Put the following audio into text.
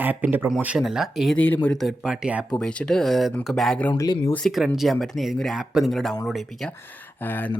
ആപ്പിന്റെ promotion അല്ല, ഏതെങ്കിലും ഒരു third party app ഉപയോഗിച്ചിട്ട് നമുക്ക് ബാക്ക്ഗ്രൗണ്ടിൽ മ്യൂസിക് റൺ ചെയ്യാൻ പറ്റുന്ന ഏതെങ്കിലും ഒരു ആപ്പ് നിങ്ങൾ ഡൗൺലോഡ് ചെയ്യിപ്പിക്കുക.